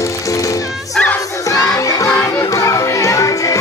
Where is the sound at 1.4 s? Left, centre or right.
Left.